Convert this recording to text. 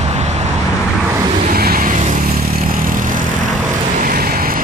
(no speech)